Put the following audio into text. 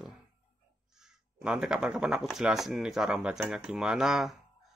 Nanti kapan-kapan aku jelasin ini cara bacanya gimana.